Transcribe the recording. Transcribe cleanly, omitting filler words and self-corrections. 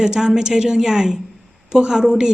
จ้านไม่ใช่เรื่องใหญ่ พวกเขารู้ดี